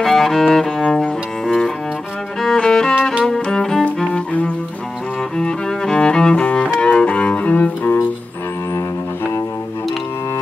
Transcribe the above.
(no speech)